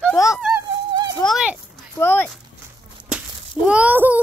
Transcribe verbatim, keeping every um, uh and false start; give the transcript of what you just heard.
Throw, throw it, throw it. Whoa!